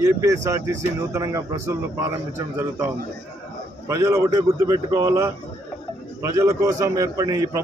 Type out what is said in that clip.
APSRTC నూతనంగా బస్సులను ప్రారంభించడం జరుగుతూ ఉంది. ప్రజలు ఒకటే గుర్తుపెట్టుకోవాలా, ప్రజల కోసం ఏర్పడిన ఈ